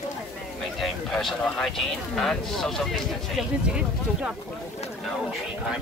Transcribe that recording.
Maintain personal hygiene and social distancing. 就算自己做咗阿婆。 No tree climbing.